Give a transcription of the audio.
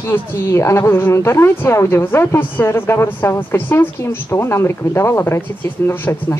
Есть и она выложена в интернете, аудиозапись разговора с Воскресенским, что он нам рекомендовал обратиться, если нарушается наш.